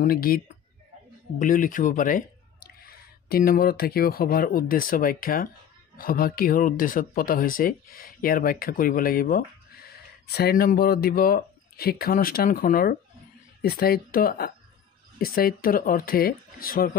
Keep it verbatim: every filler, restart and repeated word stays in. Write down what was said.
গীত বুলিও লিখিব পাৰে। তিনি নম্বৰত থাকিব সভাৰ উদ্দেশ্য ব্যাখ্যা। সভা কিহৰ উদ্দেশ্যত পতা হৈছে, ইয়াৰ ব্যাখ্যা কৰিব লাগিব। চাৰি নম্বৰত দিব শিক্ষানুষ্ঠানখনৰ স্থায়িত্ব স্থায়িত্বৰ অৰ্থে চৰকাৰ।